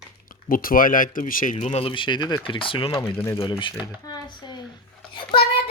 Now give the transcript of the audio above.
Bu Twilight'lı bir şey, Luna'lı bir şeydi de Trixie Luna mıydı? Neydi öyle bir şeydi. Ha şey. Bana.